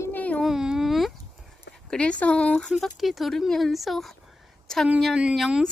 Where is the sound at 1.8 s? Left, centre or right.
Centre.